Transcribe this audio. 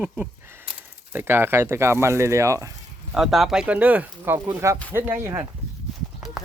ตะกร้าใครตะกร้ามันเลยแล้ว เอาตาไปก่อนเด้อขอบคุณครับเฮ็ดหยังอีกหัน